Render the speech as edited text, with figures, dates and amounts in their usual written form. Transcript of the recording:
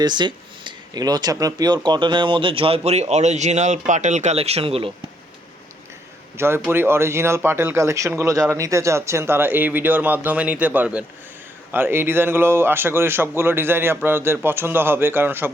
এগুলো হচ্ছে আপনার পিওর কটনের মধ্যে জয়পুরি অরিজিনাল পাটেল কালেকশনগুলো। জয়পুরি অরিজিনাল পাটেল কালেকশনগুলো যারা নিতে চাচ্ছেন তারা এই ভিডিওর মাধ্যমে নিতে পারবেন। আর এই ডিজাইনগুলো আশা করি সবগুলো ডিজাইনই আপনাদের পছন্দ হবে, কারণ সব।